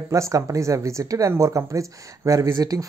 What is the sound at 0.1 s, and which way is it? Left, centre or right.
Speech, right.